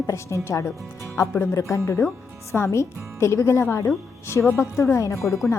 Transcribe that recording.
ప్రశ్నించాడు. అప్పుడు మృకండుడు, స్వామి, తెలివిగలవాడు శివభక్తుడు అయిన కొడుకు.